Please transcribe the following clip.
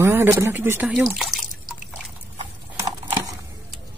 Wah, dapat lagi Gus Tayo.